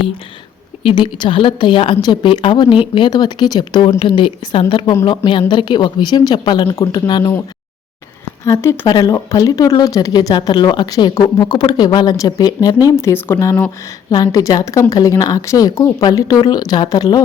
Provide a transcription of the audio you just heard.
ఇది చాలత్తయ్య అని చెప్పి అవని వేదవతికి చెప్తూ ఉంటుంది. సందర్భంలో మీ అందరికీ ఒక విషయం చెప్పాలనుకుంటున్నాను. అతి త్వరలో పల్లెటూరులో జరిగే జాతరలో అక్షయకు ముక్కుపుడక ఇవ్వాలని చెప్పి నిర్ణయం తీసుకున్నాను. లాంటి జాతకం కలిగిన అక్షయకు పల్లెటూరు జాతరలో.